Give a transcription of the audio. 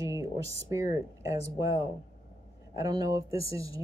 Or spirit as well. I don't know if this is